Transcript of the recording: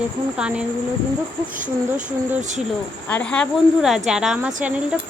দেখুন কানেরগুলো কিন্তু খুব সুন্দর সুন্দর ছিল। আর হ্যাঁ বন্ধুরা, যারা আমার চ্যানেলটা